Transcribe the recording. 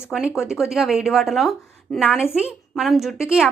కొద్ది కొద్దిగా వేడి వాటర్లో నానేసి మనం జుట్టుకి.